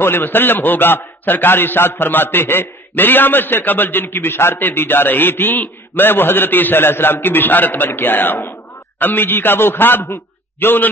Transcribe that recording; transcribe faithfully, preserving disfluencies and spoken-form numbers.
अलैहि वसल्लम होगा। सरकार इरशाद फरमाते हैं, मेरी आमद से कबल जिनकी बिशारतें दी जा रही थी, मैं वो हजरत ईसा अलैहिस्सलाम की बिशारत बन के आया हूँ। अम्मी जी का वो ख्वाब हूँ जो उन्होंने।